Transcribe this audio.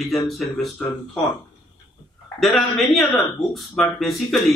Religions and Western Thought. There are many other books, but basically